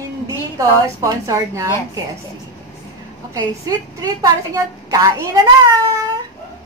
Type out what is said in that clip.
Dito, sponsored ng KFC. Okay, sweet treat para sa inyo. Kain na na!